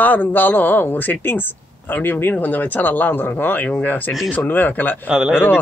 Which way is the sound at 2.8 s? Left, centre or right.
Left.